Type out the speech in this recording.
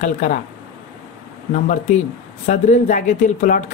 करा. Number 3, सदरील जागेतील plot.